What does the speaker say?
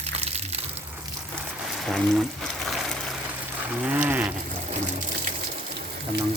สายม้วน ดอกใหม่ กำลัง